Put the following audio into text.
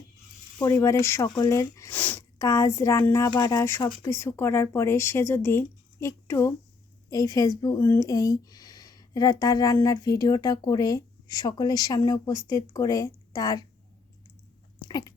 পরিবারের সকলের কাজ, রান্না বাড়া সব কিছু করার পরে সে যদি একটু এই ফেসবুক এই তার রান্নার ভিডিওটা করে সকলের সামনে উপস্থিত করে তার।